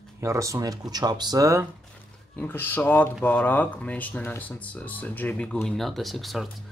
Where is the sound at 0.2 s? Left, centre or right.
Right.